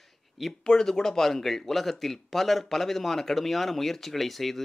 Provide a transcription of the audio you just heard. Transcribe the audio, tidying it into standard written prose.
இப்பொழுது கூட பாருங்கள், உலகத்தில் பலர் பலவிதமான கடுமையான முயற்சிகளை செய்து